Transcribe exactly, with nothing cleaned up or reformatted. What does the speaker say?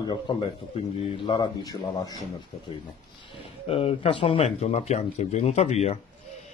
Al colletto, quindi la radice la lascio nel terreno. Eh, casualmente una pianta è venuta via.